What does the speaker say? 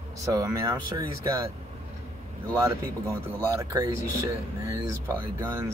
So, I mean, I'm sure he's got a lot of people going through a lot of crazy shit, and there is probably guns.